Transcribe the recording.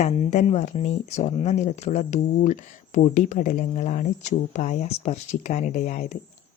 ചന്ദൻ വർണ്ണി സ്വർണ്ണ നിറത്തിലുള്ള ധൂൾ പൊടിപടലങ്ങളാണ് ചൂപായ സ്പർശിക്കാനിടയായത്.